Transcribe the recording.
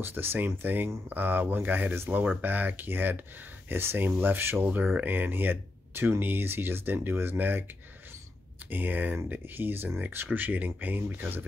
The same thing. One guy had his lower back, he had his same left shoulder, and he had two knees. He just didn't do his neck, and he's in excruciating pain because of